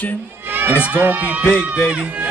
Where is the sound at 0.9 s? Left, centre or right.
Right.